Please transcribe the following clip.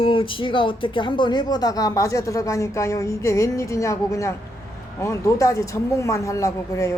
지가 어떻게 한번 해보다가 맞아 들어가니까요. 이게 웬일이냐고 그냥 노다지 접목만 하려고 그래요.